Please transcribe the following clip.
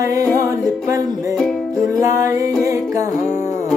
और पल में रुलाए ये कहाँ।